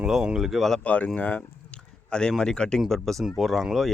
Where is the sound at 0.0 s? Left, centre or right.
Centre.